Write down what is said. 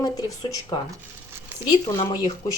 сучка. Цвіту на моїх кущах.